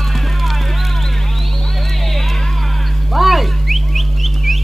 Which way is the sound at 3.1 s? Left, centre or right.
Centre.